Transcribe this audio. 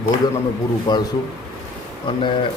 ભોજન અમે પૂરું પાડશું અને.